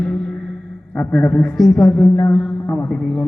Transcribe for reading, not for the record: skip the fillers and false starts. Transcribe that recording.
আপনারা বুঝতেই পারবেন না আমাদের এই।